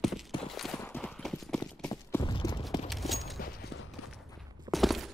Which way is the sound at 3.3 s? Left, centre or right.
Left.